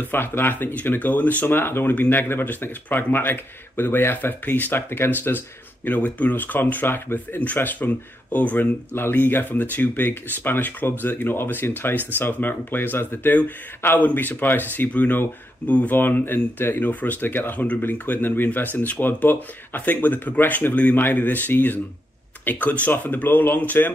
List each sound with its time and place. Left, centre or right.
0.0 s speech: left
5.9 s speech: left
16.0 s speech: left